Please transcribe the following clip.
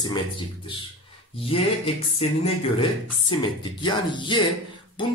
Simetriktir. Y eksenine göre simetrik. Yani Y